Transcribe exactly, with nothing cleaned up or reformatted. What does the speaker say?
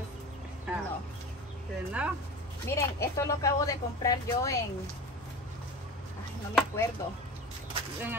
No. Que no. Miren, esto lo acabo de comprar yo en... Ay, no me acuerdo. En